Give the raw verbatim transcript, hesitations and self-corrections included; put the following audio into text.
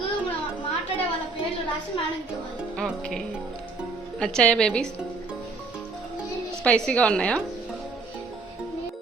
మాట్లాడే వాళ్ళ పేర్లు రాసి మేడంకి ఇవ్వాలి. Okay, నచ్చాయా babies? స్పైసీగా ఉన్నాయా?